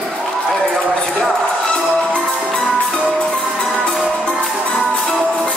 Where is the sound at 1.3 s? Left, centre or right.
Centre.